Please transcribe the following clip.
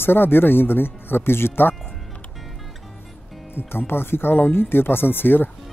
Ceradeira ainda, né? Era piso de taco. Então ficava lá o dia inteiro passando cera.